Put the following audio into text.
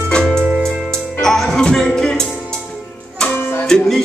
I could make it. Didn't need.